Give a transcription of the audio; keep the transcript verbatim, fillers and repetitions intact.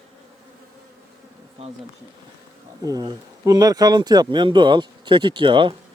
Fazla bir şey. Bunlar kalıntı yapmayan doğal kekik yağı.